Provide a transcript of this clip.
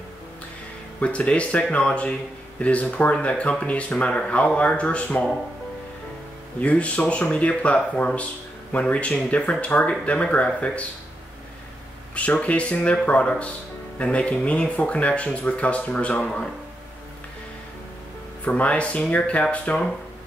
With today's technology, it is important that companies, no matter how large or small, use social media platforms when reaching different target demographics, showcasing their products, and making meaningful connections with customers online. For my senior capstone,